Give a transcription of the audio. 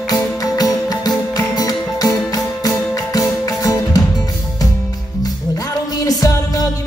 Well, I don't mean to start an argument.